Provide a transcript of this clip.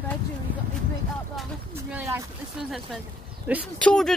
Bedroom, you got this big outdoor. This is really nice, but this was expensive. It's 200.